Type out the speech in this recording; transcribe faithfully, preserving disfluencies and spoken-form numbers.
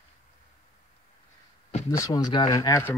This one's got an after.